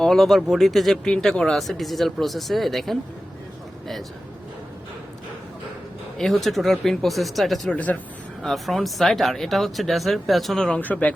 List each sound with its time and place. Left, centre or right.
0.0 s speech: centre
6.1 s speech: centre
7.7 s speech: left
8.4 s speech: centre
10.7 s speech: centre